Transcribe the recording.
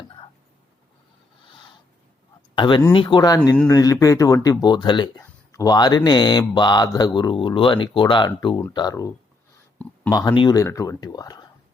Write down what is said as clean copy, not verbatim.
అవన్నీ కూడా నిన్ను నిలిపేటువంటి బోధలే. వారినే బాధ గురువులు అని కూడా అంటూ ఉంటారు మహనీయులైనటువంటి వారు.